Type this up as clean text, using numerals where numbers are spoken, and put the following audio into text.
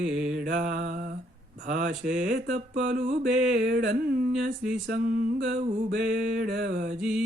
ಬೇಡ, ಭಾಷೆ ತಪ್ಪಲು ಬೇಡನ್ಯ ಶ್ರೀ ಸಂಗವು ಬೇಡವ.